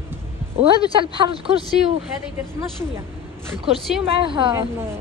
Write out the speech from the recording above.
وهذو تاع البحر الكرسي هذا يدير 1200. الكرسي ومعاها.